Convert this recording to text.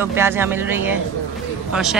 प्याज यहाँ मिल रही है और।